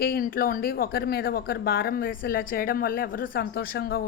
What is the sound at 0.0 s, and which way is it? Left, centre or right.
Speech, left.